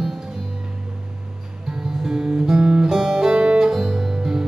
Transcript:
(no speech)